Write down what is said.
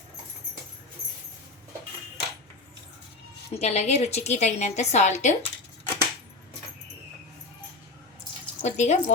ఇంకా అలాగే రుచికి తగినంత సాల్ట్, కొద్దిగా.